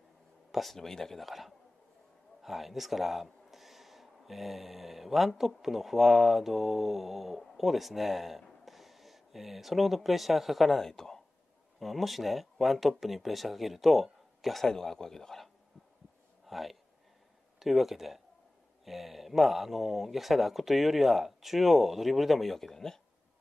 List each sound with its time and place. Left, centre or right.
0.5 s speech: centre
16.4 s a sound: centre
17.6 s speech: centre